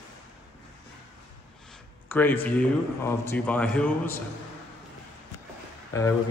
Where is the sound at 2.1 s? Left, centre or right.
Centre.